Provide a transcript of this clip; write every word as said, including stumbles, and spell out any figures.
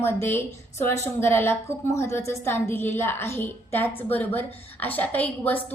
मध्ये सोळा शृंगाराला खूप महत्त्वाचं स्थान दिलेलं आहे. त्याचबरोबर अशा काही वस्तू.